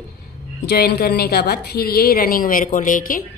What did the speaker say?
Join करने के बाद फिर यही रनिंग वायर को लेके।